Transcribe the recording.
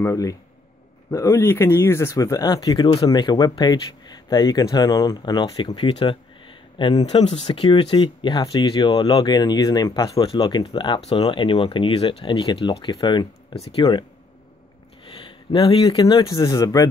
Remotely. Not only can you use this with the app, you could also make a web page that you can turn on and off your computer. And in terms of security, you have to use your login and username and password to log into the app, so not anyone can use it, and you can lock your phone and secure it. Now you can notice this is a bread.